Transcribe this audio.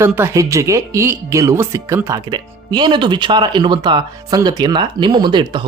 ಹೆಜ್ಜೆಗೆ ಈ ಗೆಲುವು ಸಿಕ್ಕಂತಾಗಿದೆ. ಏನಿದು ವಿಚಾರ ಎನ್ನುವಂತ ಸಂಗತಿಯನ್ನ ನಿಮ್ಮ ಮುಂದೆ ಇಡ್ತಾ.